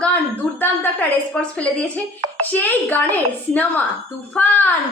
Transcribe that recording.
গান দুর্দান্ত একটা রেসপন্স ফেলে দিয়েছে, সেই গানের সিনেমা তুফান।